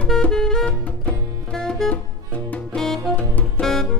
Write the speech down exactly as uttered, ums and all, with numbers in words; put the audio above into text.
(no speech)